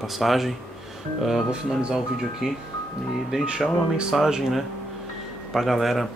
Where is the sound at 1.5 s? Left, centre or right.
Right.